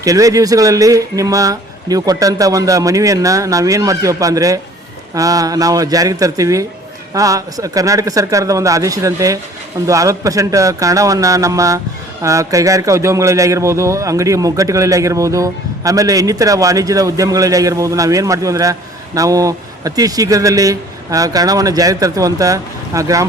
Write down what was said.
ಕೆಲವೇ ದಿವಸಗಳಲ್ಲಿ ನೀವು ಕೊಟ್ಟಂಥ ಒಂದು ಮನವಿಯನ್ನು ನಾವೇನು ಮಾಡ್ತೀವಪ್ಪ ಅಂದರೆ ನಾವು ಜಾರಿಗೆ ತರ್ತೀವಿ. ಕರ್ನಾಟಕ ಸರ್ಕಾರದ ಒಂದು ಆದೇಶದಂತೆ ಒಂದು 60% ಕನ್ನಡವನ್ನು ನಮ್ಮ ಕೈಗಾರಿಕಾ ಉದ್ಯಮಗಳಲ್ಲಿ ಆಗಿರ್ಬೋದು, ಅಂಗಡಿ ಮುಗ್ಗಟ್ಟುಗಳಲ್ಲಿ ಆಗಿರ್ಬೋದು, ಆಮೇಲೆ ಇನ್ನಿತರ ವಾಣಿಜ್ಯದ ಉದ್ಯಮಗಳಲ್ಲಿ ಆಗಿರ್ಬೋದು, ನಾವೇನು ಮಾಡ್ತೀವಿ ಅಂದ್ರೆ ನಾವು ಅತಿ ಶೀಘ್ರದಲ್ಲಿ ಕನ್ನಡವನ್ನು ಜಾರಿಗೆ ತರ್ತೀವಂತ ಗ್ರಾಮ.